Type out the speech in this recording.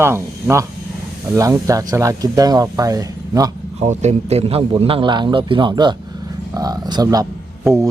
น้องเนาะ หลังจากสลากกินแบ่งออกไปเนาะ เขาเต็มเต็มทั้งบนทั้งล่างเด้อพี่น้องเด้อ สำหรับปู่